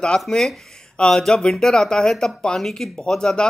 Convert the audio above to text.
लद्दाख में जब विंटर आता है तब पानी की बहुत ज़्यादा।